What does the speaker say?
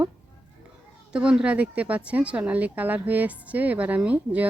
তো বন্ধুরা দেখতে পাচ্ছেন সোনালি কালার হয়ে এসছে। এবার আমি